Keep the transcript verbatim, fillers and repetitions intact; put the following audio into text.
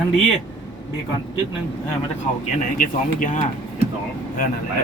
ทางดีเบรกก่อนจึ๊กนึงเออมันจะเข่าเกียร์ไหนเกียร์สองเกียร์ห้า เกียร์สอง เออนั่นแหละ